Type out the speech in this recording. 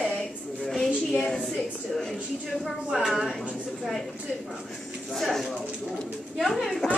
X, and she added 6 to it, and she took her Y and she subtracted 2 from it. So, y'all don't have any